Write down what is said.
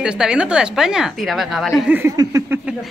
Te está viendo toda España. Tira, venga, vale.